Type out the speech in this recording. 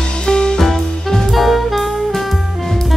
(no speech)